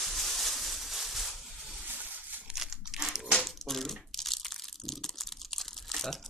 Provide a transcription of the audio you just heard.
これいる？え？